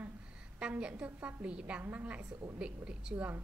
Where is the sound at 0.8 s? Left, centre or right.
Centre.